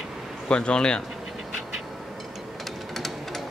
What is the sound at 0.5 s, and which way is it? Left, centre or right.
Speech, centre.